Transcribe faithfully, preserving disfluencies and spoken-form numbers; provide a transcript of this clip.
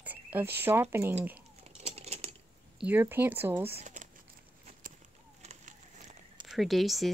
Of sharpening your pencils produces.